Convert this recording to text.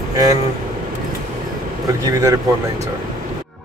And we'll give you the report later.